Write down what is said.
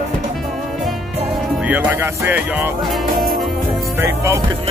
But yeah, like I said, y'all, stay focused, man.